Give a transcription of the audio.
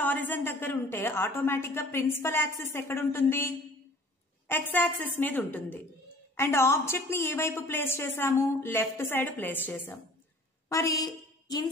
Origin దగ్గర ఉంటే ఆటోమేటిక్గా ప్రిన్సిపల్ యాక్సిస్ ఎక్కడ ఉంటుంది? ఎక్స్ యాక్సిస్ మీద ఉంటుంది. అండ్ ఆబ్జెక్ట్ని ఏ వైపు ప్లేస్ చేసాము? Left side place చేసాం. మరి ఇన్